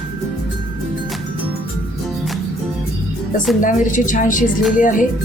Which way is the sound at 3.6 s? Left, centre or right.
Left.